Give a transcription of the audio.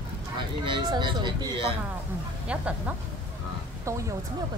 深水埗不好，嗯，要等咯。都有，没有。